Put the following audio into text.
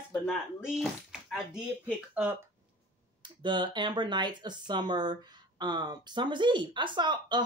But not least, I did pick up the Ambernight's of Summer's Eve. I saw a